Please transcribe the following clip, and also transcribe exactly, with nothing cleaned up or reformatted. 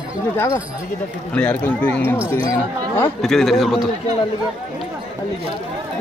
ಅಣ್ಣ ಯಾರ ನಿಂತಿದ್ದೀನಿ ಸ್ವಲ್ಪ ಹೊತ್ತು.